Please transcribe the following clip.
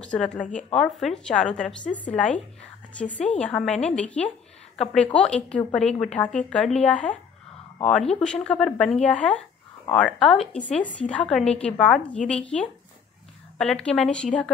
खूबसूरत लगे। और फिर चारों तरफ से सिलाई अच्छे से यहाँ मैंने देखिए कपड़े को एक के ऊपर एक बिठा के कर लिया है और ये कुशन कवर बन गया है। और अब इसे सीधा करने के बाद ये देखिए पलट के मैंने सीधा कर।